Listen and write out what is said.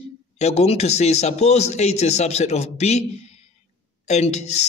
You're going to say, suppose A is a subset of B and C.